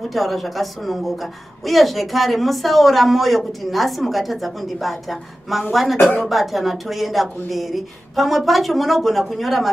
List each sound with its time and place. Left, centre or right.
0.1 s a woman's voice: centre